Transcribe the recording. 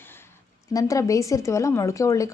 ನಂತರ ಬೇಯಿಸಿರ್ತೀವಲ್ಲ ಮೊಳಕೆ ಹುರುಳಿ.